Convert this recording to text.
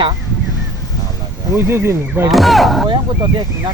বুঝতেছি না ভাই। ওই তো দেখছি না।